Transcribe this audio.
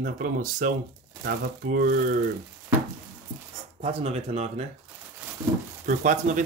Na promoção tava por R$ 4,99, né? Por R$ 4,99.